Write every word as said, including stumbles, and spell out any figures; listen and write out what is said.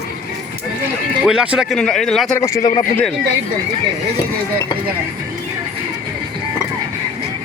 ওই লাশটা রাখতেন, এই লাশটা কষ্ট হয়ে যাবেন আপনাদের। তিনটা ইট দেন, ইট দেন, এই যে, এই যে, এই জায়গায়।